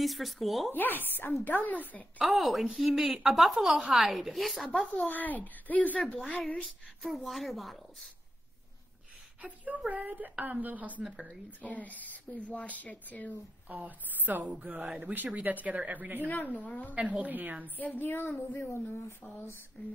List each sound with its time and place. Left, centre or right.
0.0 s a woman's voice: centre
0.7 s speech: left
2.2 s a woman's voice: centre
4.6 s speech: centre
6.6 s a woman's voice: centre
9.4 s speech: right
11.1 s speech: centre
11.6 s speech: left
13.7 s speech: right
16.3 s speech: left
16.9 s speech: centre
17.7 s speech: left